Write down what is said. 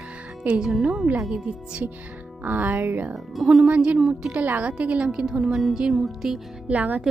এই জন্য লাগিয়ে দিচ্ছি। আর হনুমানজির মূর্তিটা লাগাতে গেলাম, কিন্তু হনুমানজির মূর্তি লাগাতে